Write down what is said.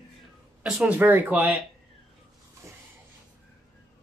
This one's very quiet.